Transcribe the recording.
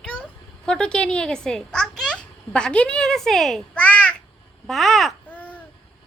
Photo কে নিয়ে গেছে? বাঘে নিয়ে গেছে? বাঘ।